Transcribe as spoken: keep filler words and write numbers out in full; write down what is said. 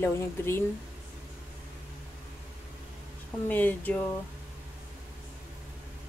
Ilaw niya green. So, medyo.